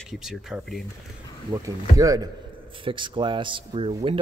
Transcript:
Keeps your carpeting looking good. Fixed glass rear window.